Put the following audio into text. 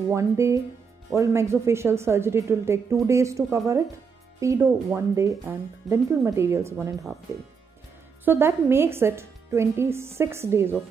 1 day, oral maxillofacial surgery, it will take 2 days to cover it, pedo 1 day, and dental materials 1.5 day. So that makes it 26 days of